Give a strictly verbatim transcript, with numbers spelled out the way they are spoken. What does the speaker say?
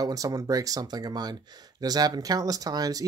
When someone breaks something of mine. It has happened countless times.